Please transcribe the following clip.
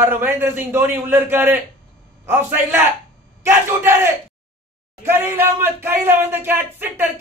மகேந்திர சிங் தோனி உள்ள இருக்காரு. ஆஃப் சைடுல கேட்ச் விட்டாரு. கலீல் அகமத் கையில வந்த கேட்ச், சிட்டர்.